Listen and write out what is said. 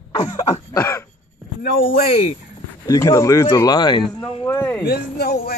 No way. You're gonna lose the line. There's no way. There's no way.